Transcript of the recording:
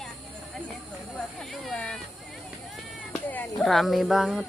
Rame banget.